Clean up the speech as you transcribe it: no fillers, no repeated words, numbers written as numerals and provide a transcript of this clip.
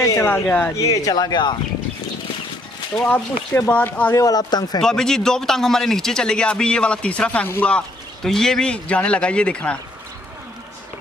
चला गया। ये चला गया। तो अब उसके बाद आगे वाला पतंग फेंक। तो अभी जी दो पतंग हमारे नीचे चले गए, अभी ये वाला तीसरा फेंकूंगा तो ये भी जाने लगा, ये देखना।